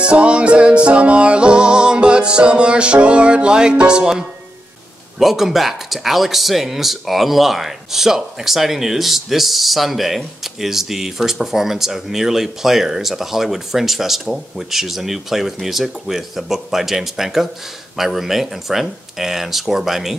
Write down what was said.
Songs and some are long, but some are short, like this one. Welcome back to Alex Sings Online. So, exciting news. This Sunday is the first performance of Merely Players at the Hollywood Fringe Festival, which is a new play with music with a book by James Penca, my roommate and friend, and score by me.